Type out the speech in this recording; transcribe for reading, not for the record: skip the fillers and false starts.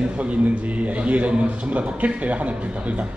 턱이 있는지 애기 의자 있는지 전부 다 필터예요. 하나의 필터. 그러니까.